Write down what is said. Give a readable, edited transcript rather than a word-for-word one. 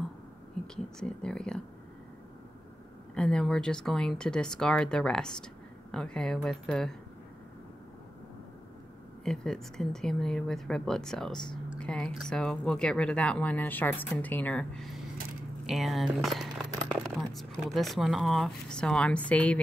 You can't see it. There we go. And then we're just going to discard the rest, okay, with the, if it's contaminated with red blood cells. Okay, so we'll get rid of that one in a sharps container. And let's pull this one off. So I'm saving.